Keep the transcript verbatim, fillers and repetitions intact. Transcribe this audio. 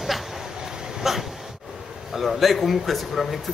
Allora, lei comunque è sicuramente